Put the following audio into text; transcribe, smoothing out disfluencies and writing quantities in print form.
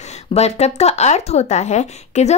बरकत का अर्थ होता है कि जब